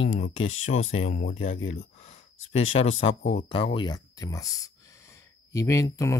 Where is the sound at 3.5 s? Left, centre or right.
Left.